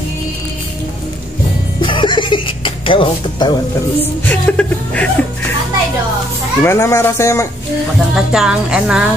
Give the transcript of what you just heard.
Kakak mau ketawa terus. Santai dong. Gimana, Mak, rasanya, Mak? Makan kacang enak.